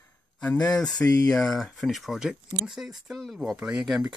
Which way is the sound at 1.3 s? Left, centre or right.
Centre.